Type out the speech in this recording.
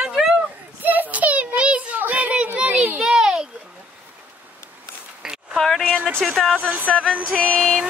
Andrew? This TV is really, really big. Party in the 2017.